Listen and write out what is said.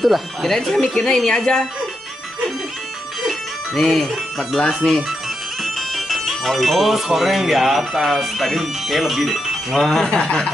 Itulah. Kirain saya mikirnya ini aja. Nih, 14 nih. Oh, skornya yang di atas. Tadi kayak lebih deh. Wah.